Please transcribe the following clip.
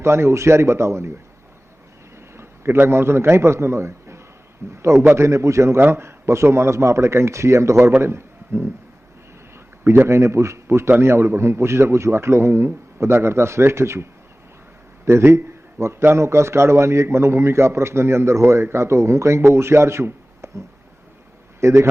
પોતાની હોશિયારી બતાવવાની હોય. કેટલાક માણસોને કંઈ પ્રશ્ન ન હોય તો ઊભા થઈને પૂછે. એનું કારણ 200 માણસમાં આપણે કંઈક છીએ એમ તો ખબર પડે ને. બીજા કંઈને પૂછતા નહીં આવડે, પણ હું પૂછી શકું છું, આટલો હું બધા કરતાં શ્રેષ્ઠ છું. તેથી વક્તાનો કસ કાઢવાની એક મનોભૂમિકા પ્રશ્નની અંદર હોય, કાં તો હું કંઈક બહુ હોશિયાર છું એ દેખા.